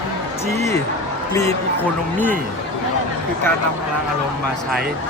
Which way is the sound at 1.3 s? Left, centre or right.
Centre.